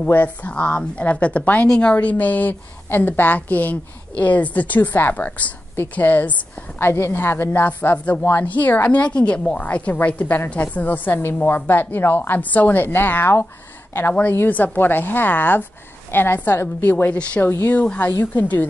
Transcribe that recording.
With, and I've got the binding already made, and the backing is the two fabrics because I didn't have enough of the one here. I mean, I can get more. I can write to Benartex and they'll send me more, but you know, I'm sewing it now and I want to use up what I have, and I thought it would be a way to show you how you can do